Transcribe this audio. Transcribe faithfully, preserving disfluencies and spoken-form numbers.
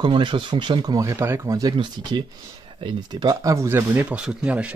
Comment les choses fonctionnent, comment réparer, comment diagnostiquer. Et n'hésitez pas à vous abonner pour soutenir la chaîne.